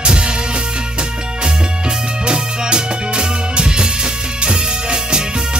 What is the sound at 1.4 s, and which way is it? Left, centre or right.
Music, right.